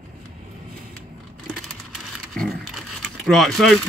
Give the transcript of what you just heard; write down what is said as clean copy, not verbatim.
Right, so